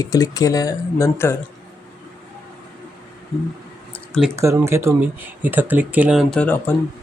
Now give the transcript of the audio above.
Click केल्यानंतर click करून घेतो मी. इथं क्लिक केल्यानंतर आपण.